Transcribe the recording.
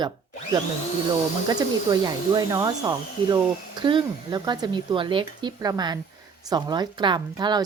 อบ1 กิโล มันก็จะมีตัวใหญ่ด้วยเนาะ2กิโลครึ่ง แล้วก็จะมีตัวเล็กที่ประมาณ 200 กรัม ถ้าเรา